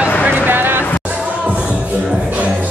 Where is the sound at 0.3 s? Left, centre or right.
Right.